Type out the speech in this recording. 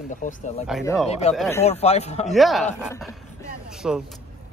In the hostel, like I know, at the end. Maybe after 4 or 5 hours. Yeah. So.